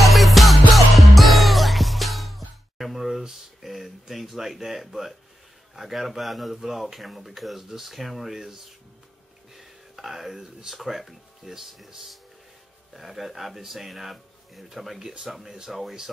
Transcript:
Cameras and things like that, but I gotta buy another vlog camera because this camera is it's crappy. I've been saying every time I get something, it's always